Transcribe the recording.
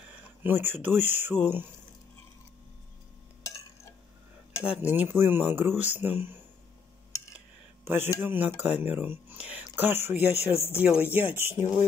Ночью дождь шел. Ладно, не будем о грустном. Пожрем на камеру. Кашу я сейчас сделаю ячневую.